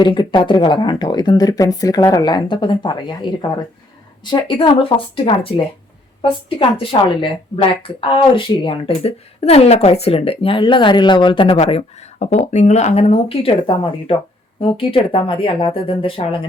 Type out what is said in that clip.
കിട്ടാത്തൊരു കളറാണ് കേട്ടോ. ഇതെന്തൊരു പെൻസിൽ കളറല്ല, എന്താ അതിന് പറയുക ഈ ഒരു കളറ്. പക്ഷെ ഇത് നമ്മൾ ഫസ്റ്റ് കാണിച്ചില്ലേ, ഫസ്റ്റ് കാണിച്ച ഷാളില്ലേ ബ്ലാക്ക്, ആ ഒരു ശരിയാണ് കേട്ടോ. ഇത് നല്ല കുഴച്ചിലുണ്ട്. ഞാൻ ഉള്ള കാര്യമുള്ള പോലെ തന്നെ പറയും. അപ്പോൾ നിങ്ങൾ അങ്ങനെ നോക്കിയിട്ട് എടുത്താൽ മതി കേട്ടോ, നോക്കിയിട്ട് എടുത്താൽ മതി. അല്ലാതെ ഇതെന്താ ഷാൾ അങ്ങനെ.